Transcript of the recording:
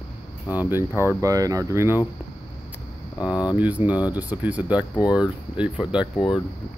Being powered by an Arduino. I'm using just a piece of deck board, 8-foot deck board.